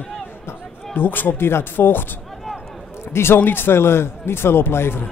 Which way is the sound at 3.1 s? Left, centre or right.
Left.